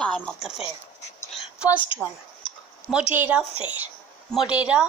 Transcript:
Time of the fair. First one, Modhera Fair. Modhera,